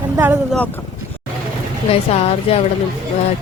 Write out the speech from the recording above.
എന്താണെന്ന് നോക്കാം. ഗൈസ്, ആർജ അവിടെ.